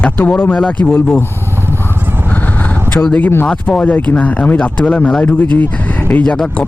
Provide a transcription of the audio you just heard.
এত বড় মেলা কি বলবো। চলো দেখি মাছ পাওয়া যায় কিনা। আমি রাত্রিবেলা মেলায় ঢুকেছি, এই জায়গা কত।